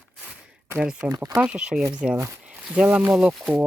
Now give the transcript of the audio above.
Зараз я вам покажу, що я взяла. Взяла молоко.